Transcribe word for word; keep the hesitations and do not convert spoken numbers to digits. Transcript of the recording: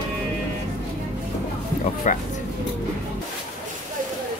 Perfect.